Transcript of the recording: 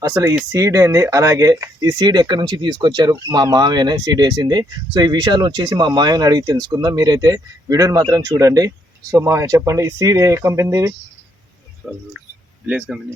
అసలు ఈ సీడ్ ఏంది, అలాగే ఈ సీడ్ ఎక్కడి నుంచి తీసుకొచ్చారు, మా మామయ్యనే సీడ్ వేసింది. సో ఈ విషయాలు వచ్చేసి మా మామయ్యని అడిగి తెలుసుకుందాం. మీరైతే వీడియోని మాత్రం చూడండి. సో మా చెప్పండి, ఈ సీడ్ ఏ company? Village company.